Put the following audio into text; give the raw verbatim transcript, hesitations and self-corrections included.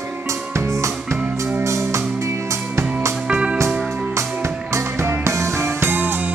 (no speech)